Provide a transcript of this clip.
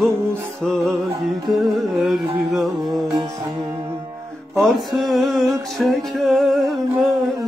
Dosta gider birazı, artık çekemez.